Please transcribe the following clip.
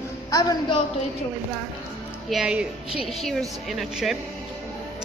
I want to go to Italy back. Yeah, he was in a trip.